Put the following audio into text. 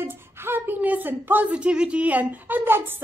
Happiness and positivity and that's